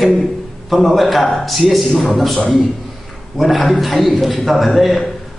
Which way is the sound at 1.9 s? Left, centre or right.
Left.